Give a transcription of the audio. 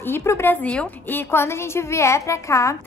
Ir pro Brasil e quando a gente vier pra cá,